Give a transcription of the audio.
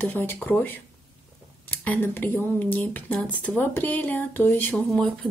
Давать кровь. А на прием мне 15 апреля, то есть в мой.